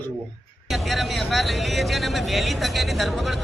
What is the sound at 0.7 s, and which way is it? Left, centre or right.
Speech, centre.